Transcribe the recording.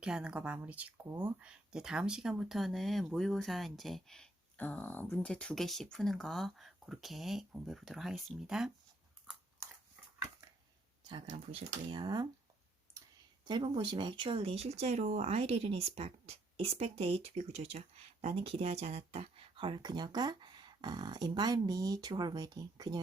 이렇게 하는 거 마무리 짓고 이제 다음 시간부터는 모의고사 이제 문제 두 개씩 푸는 거 그렇게 공부해 보도록 하겠습니다. 자, 그럼 보실게요. 자, 1번 보시면 actually 실제로 I didn't expect A to B 구조죠. 나는 기대하지 않았다. Her 그녀가 invite me to her wedding. 그녀.